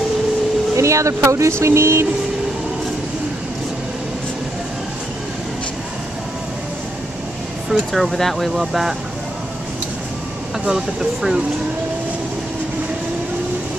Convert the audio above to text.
Any other produce we need? Fruits are over that way a little bit. I'll go look at the fruit.